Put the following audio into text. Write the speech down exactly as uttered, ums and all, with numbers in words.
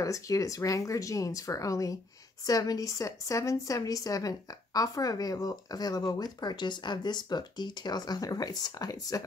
It was cute. It's Wrangler jeans for only seven seventy-seven. Offer available available with purchase of this book. Details on the right side. So.